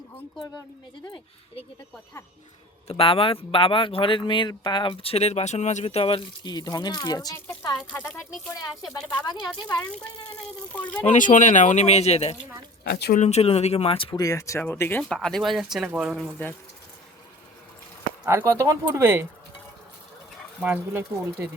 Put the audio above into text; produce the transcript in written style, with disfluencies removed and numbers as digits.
ঢং করবে, উনি মেজে দেবে, এটা কি একটা কথা? তো বাবা বাবা ঘরের মেয়ের ছেলের বাসন মাজবে, তো আবার কি ঢঙের কি আছে? একটা খাটাখাটনি করে আসে, মানে বাবাকে যতই বারণ করি না কেন যে তুমি করবে না, উনি শোনে না, উনি মেজে দেয়। আর চলুন চলুন, ওদিকে মাছ পুড়ে যাচ্ছে, আবার ওদিকে পা দেওয়া যাচ্ছে না গরমের মধ্যে। আর কতক্ষণ ফুটবে? মাছগুলো একটু উল্টে দিই।